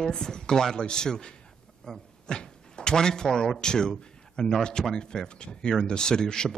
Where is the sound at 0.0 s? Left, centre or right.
Centre.